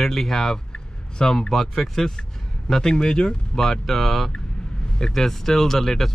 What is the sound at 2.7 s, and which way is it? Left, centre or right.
Speech, centre.